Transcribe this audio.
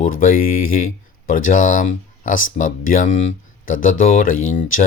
பூர்வைஹ பிரஜாம் அஸ்மப்யம் தததோரயிஞ்ச.